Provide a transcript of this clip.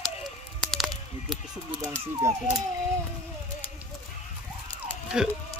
Medyo kusog gid ang siga pero.